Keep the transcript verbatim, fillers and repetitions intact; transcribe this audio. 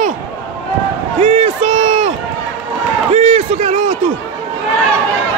Isso! Isso, garoto!